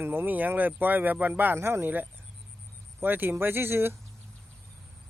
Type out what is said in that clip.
บ่มีหยังเลย ปล่อยแบบบ้านๆ เฮานี่แหละ ปล่อยถิ่มไปซื่อๆ